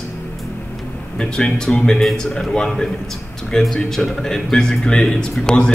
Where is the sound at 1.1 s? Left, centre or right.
Centre.